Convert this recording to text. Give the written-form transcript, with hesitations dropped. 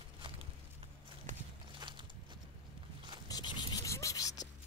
Psst, psst, psst, psst.